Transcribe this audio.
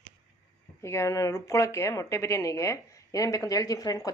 ಈಗ ನಾನು ರುಬ್ಕೊಳ್ಳೋಕ್ಕೆ ಮೊಟ್ಟೆ ಬಿರಿಯಾನಿಗೆ ಏನೇನು ಬೇಕಂತ ಹೇಳ್ತೀನಿ ಫ್ರೆಂಡ್.